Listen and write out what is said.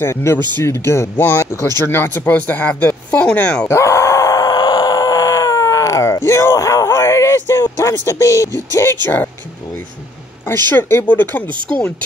And never see it again. Why? Because you're not supposed to have the phone out. Ah! You know how hard it is to times to be your teacher. I can't believe it. I should able to come to school and